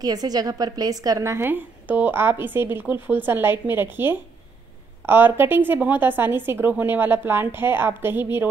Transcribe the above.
कैसे जगह पर प्लेस करना है, तो आप इसे बिल्कुल फुल सनलाइट में रखिए। और कटिंग से बहुत आसानी से ग्रो होने वाला प्लांट है। आप कहीं भी रोड।